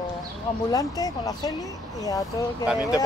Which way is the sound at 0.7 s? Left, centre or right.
Centre.